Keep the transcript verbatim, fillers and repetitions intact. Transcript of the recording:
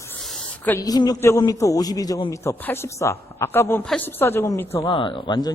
그러니까 이십육 제곱미터, 오십이 제곱미터, 팔십사. 아까 본 팔십사 제곱미터가 완전.